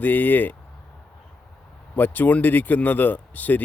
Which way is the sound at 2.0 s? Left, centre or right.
Left.